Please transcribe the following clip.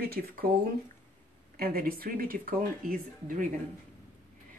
Cone, and the distributive cone is driven.